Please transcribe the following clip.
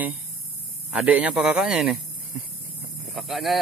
Adiknya apa kakaknya ini? Kakaknya.